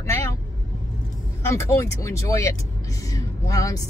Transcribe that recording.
Now. I'm going to enjoy it while I'm